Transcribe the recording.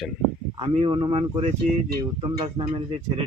আমি অনুমান করেছি যে উত্তম দাস নামের যে ছেলে।